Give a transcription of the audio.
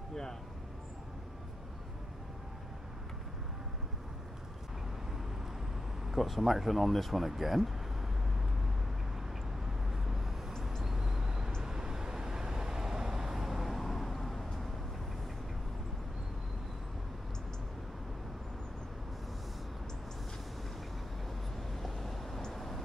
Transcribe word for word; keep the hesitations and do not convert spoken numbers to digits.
Yeah. Got some action on this one again.